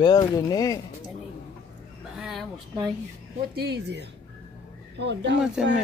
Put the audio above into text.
Better than that. And they behind was stinking. What these is? Oh, How much that?